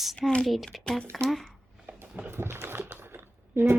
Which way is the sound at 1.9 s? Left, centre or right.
Right.